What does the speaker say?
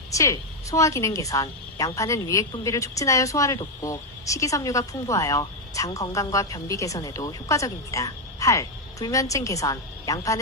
7. 소화 기능 개선. 양파는 위액 분비를 촉진하여 소화를 돕고 식이섬유가 풍부하여 장 건강과 변비 개선에도 효과적입니다. 8. 불면증 개선. 양파는